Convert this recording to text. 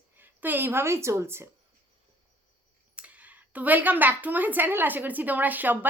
তো এইভাবেই চলছে। তো welcome back to my channel. আশা করছি তোমরা সবাই।